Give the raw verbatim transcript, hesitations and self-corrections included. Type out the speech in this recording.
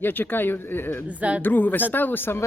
Я чекаю е, За- за- другу виставу. Саме.